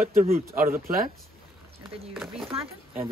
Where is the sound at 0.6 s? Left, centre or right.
Centre.